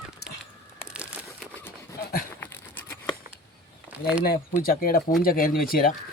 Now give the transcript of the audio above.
പിന്നെ ഇതിനെ ചക്കയുടെ പൂഞ്ചൊക്കെ എരിഞ്ഞ് വെച്ച് തരാം.